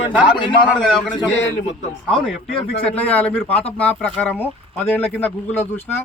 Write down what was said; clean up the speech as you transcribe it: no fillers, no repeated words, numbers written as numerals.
అవును, FTL fix ఎట్లా చేయాలి? మీరు పాత మ్యాప్ ప్రకారము 10 ఏళ్ల కింద గూగుల్లో చూసినా.